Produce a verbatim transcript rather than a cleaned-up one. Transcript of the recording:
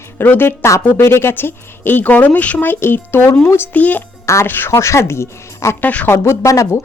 রোদের তাপও বেড়ে গেছে। এই গরমের সময় এই তরমুজ দিয়ে আর শশা দিয়ে একটা শরবত বানাবো।